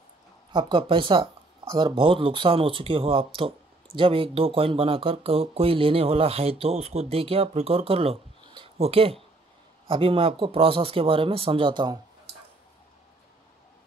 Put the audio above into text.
आपका पैसा अगर बहुत नुकसान हो चुके हो आप, तो जब एक दो कॉइन बनाकर कोई लेने वाला है तो उसको दे के आप रिकवर कर लो। ओके, अभी मैं आपको प्रोसेस के बारे में समझाता हूँ।